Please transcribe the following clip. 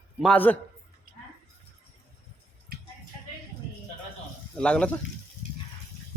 माझं लागलं तर.